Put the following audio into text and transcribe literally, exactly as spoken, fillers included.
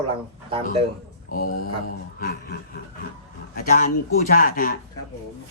ลังตามเดิม โอ้ ครับ ฮะฮะฮะฮะอาจารย์กู้ชาติฮะ ครับผม